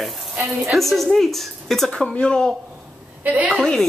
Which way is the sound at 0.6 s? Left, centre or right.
Centre.